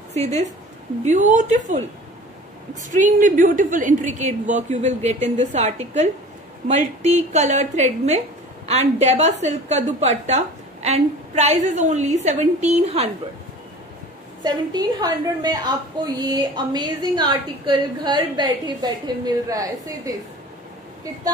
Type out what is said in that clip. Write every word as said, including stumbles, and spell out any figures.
See this beautiful, extremely beautiful intricate work you will get in this article, multi color thread में and डेबा silk का dupatta, and price is only seventeen hundred. Seventeen hundred में आपको ये amazing article घर बैठे बैठे मिल रहा है। See this, कितना।